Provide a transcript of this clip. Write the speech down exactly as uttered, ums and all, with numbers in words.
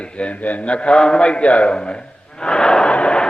ဆိုရင်ဖြင့် နှခါမိုက်ကြတော့မယ်။